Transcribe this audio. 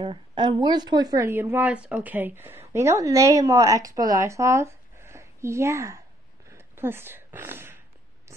And where's Toy Freddy? And why is... Okay. We don't name our expert sauce. Yeah. Plus.